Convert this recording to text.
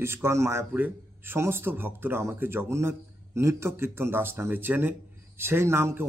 ISKCON মায়াপুরে সমস্ত ভক্তরা আমাকে জগন্নাথ নৃত্য কীর্তন দাস নামে চেনে। সেই নামকে।